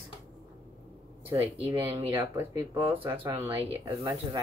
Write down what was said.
to, like, even meet up with people. So that's why I'm like, as much as I